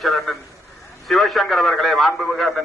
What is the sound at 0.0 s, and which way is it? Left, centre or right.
A man's voice, centre.